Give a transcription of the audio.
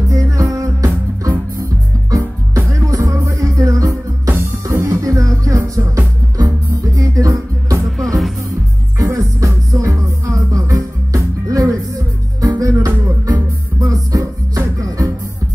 Dinner. I know some go eat dinner. We eat dinner capture. We eat dinner on the banks. West Bank, South Bank, all banks. Lyrics, Ben on the road, Moscow, check out.